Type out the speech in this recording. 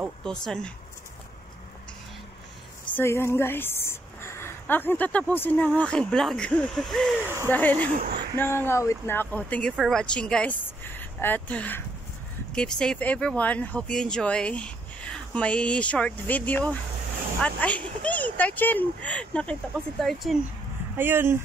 Utusan. So yun guys. Aking tatapusin na ang aking vlog. Dahil nangangawit na ako. Thank you for watching, guys. At keep safe, everyone. Hope you enjoy my short video. At ay, Tarchin! Nakita ko si Tarchin. Ayun.